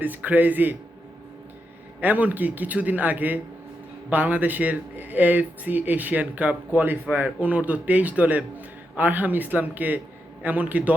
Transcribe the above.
It's crazy. এমনকি কিছুদিন আগে বাংলাদেশের AFC Asian cup qualifier অনূর্ধ্ব 23 দলে আরহাম ইসলামকে এমনকি।